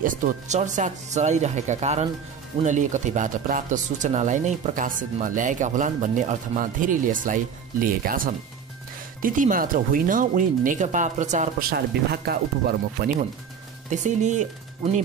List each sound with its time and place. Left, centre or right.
0.0 s speech: right